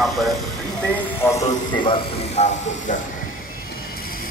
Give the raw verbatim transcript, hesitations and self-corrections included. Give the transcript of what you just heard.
पर prepaid auto सेवा सुविधा उपलब्ध है।